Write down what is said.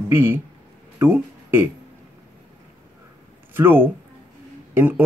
B to A. Flow in